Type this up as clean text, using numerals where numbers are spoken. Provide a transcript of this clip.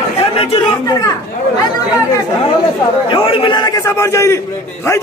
ఎవడు మిల్లర్లకే సపోర్ట్ చేయరు.